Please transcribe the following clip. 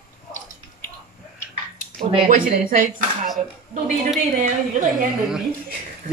โอ้โห สิได้ใส่เสื้อผ้าแบบดูดีดูดีแน่ อยู่ก็เลยแย่งดูนี้